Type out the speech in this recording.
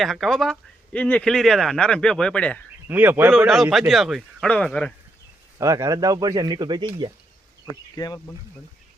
Hakka બાબા એ ને ખેલી રહ્યા હતા, નારાયણ બે ભય પડ્યા. હું એ ભય પડ્યો. પેલો ડાળો ભાજ્યો આખો. હડો હવે ઘરે. હવે ઘરે જ જવું પડશે. નિકુલ ભાઈ જઈ ગયા. કેમ બંધ?